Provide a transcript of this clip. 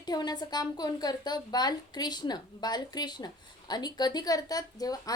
ठेवण्याचं काम कोण करतं? बालकृष्ण. बालकृष्ण. आणि कधी करतात? जेव्हा.